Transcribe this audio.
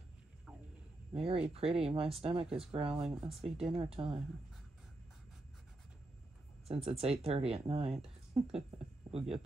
Very pretty. My stomach is growling. It must be dinner time. Since it's 8:30 at night. We'll get